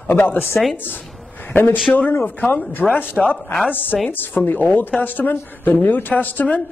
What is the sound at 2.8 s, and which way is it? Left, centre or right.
Speech, centre.